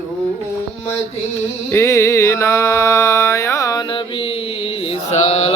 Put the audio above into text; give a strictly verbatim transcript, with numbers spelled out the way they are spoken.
Medina. ইনা ইয়া নবী। সালাম।